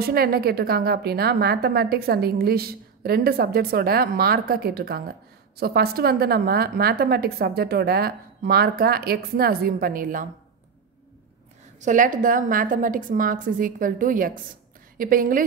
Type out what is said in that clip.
கொஷினில் என்ன கேட்டிருக்காங்க அப்படின்னா, mathematics and English ரெண்டு சப்ஜெக்ட்ஸோட மார்க்காக கேட்டிருக்காங்க. ஸோ ஃபஸ்ட்டு வந்து நம்ம மேத்தமேட்டிக்ஸ் சப்ஜெக்டோட மார்க்கை எக்ஸ்னு அசியூம் பண்ணிடலாம். So let the mathematics marks is equal to x. இப்போ இங்கிலீஷ்